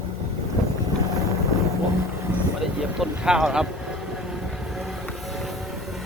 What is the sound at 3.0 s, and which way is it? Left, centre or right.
Speech, centre.